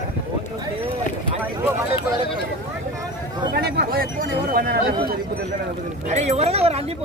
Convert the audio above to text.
అరే ఎవరైనా.